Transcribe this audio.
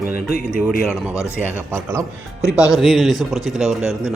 என்று இந்த வீடியோவில் நம்ம வரிசையாக பார்க்கலாம். குறிப்பாக ரீ ரிலீஸு புரட்சித் தலைவரிலிருந்து.